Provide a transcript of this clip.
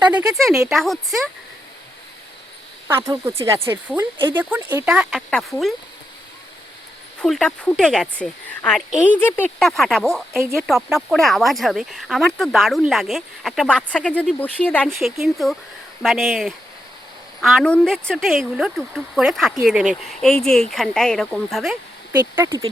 দেখেছেন, এটা হচ্ছে পাথরকুচি গাছের ফুল। এই দেখুন, এটা একটা ফুল, ফুলটা ফুটে গেছে। আর এই যে পেটটা ফাটাবো, এই যে টপ টপ করে আওয়াজ হবে, আমার তো দারুণ লাগে। একটা বাচ্চাকে যদি বসিয়ে দেন, সে কিন্তু মানে আনন্দের চোটে এগুলো টুকটুক করে ফাটিয়ে দেবে। এই যে এইখানটায় এরকমভাবে পেটটা টিপে।